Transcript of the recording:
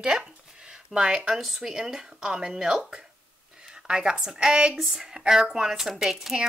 Dip, my unsweetened almond milk. I got some eggs. Eric wanted some baked ham.